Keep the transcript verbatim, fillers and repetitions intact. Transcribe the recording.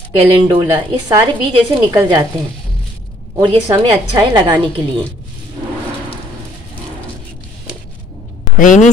Calendula, ये सारे बीज ऐसे निकल जाते हैं और ये समय अच्छा है लगाने के लिए। रेनी।